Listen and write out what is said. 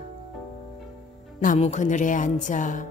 나무 그늘에 앉아.